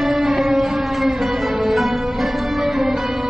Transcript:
(no speech)